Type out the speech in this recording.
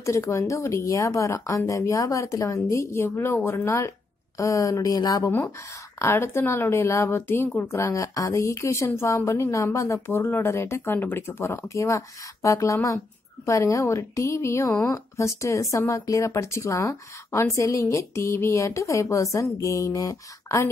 ஒருத்தருக்கு வந்து ஒரு வியாபாரம், அந்த வியாபாரத்தில் வந்து எவ்வளோ ஒரு நாள் னுடைய லாபமும் அடுத்த நாளுடைய லாபத்தையும் கொடுக்குறாங்க. அதை ஈக்குவேஷன் ஃபார்ம் பண்ணி நாம் அந்த பொருளோட ரேட்டை கண்டுபிடிக்க போகிறோம். ஓகேவா, பார்க்கலாமா? பாருங்கள், ஒரு டிவியும் ஃபஸ்ட்டு செம்ம கிளியராக படிச்சுக்கலாம். On selling a TV at 5% gain and.